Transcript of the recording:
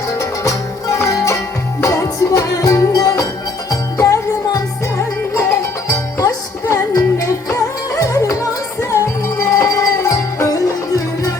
Dert bende, derman sende, aşk bende, ferman sende. Öldüler.